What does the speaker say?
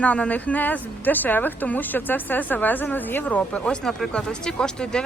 На них не з дешевих, тому що це все завезено з Європи. Ось, наприклад, ось ці коштують.